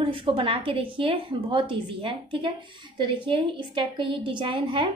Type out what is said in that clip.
इसको बना के देखिए, बहुत इजी है, ठीक है। तो देखिए इस टाइप का ये डिजाइन है।